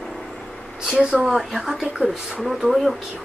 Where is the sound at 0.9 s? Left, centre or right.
Centre.